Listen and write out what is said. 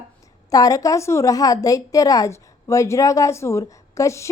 तारकासूर हा दैत्यराज वज्रागासूर.